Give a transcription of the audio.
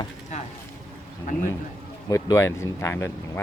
ใช่ มันมืดด้วย มืดด้วยทิศทางด้วยถึงว่า